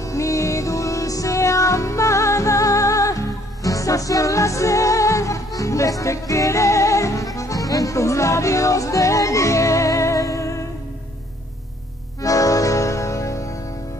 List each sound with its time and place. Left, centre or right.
0.0 s music: left
12.2 s music: left